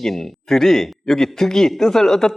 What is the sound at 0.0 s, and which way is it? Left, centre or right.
Speech, centre.